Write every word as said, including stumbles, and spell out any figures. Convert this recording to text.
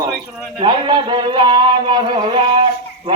நல்லதெல்லாம் அருள்வார்.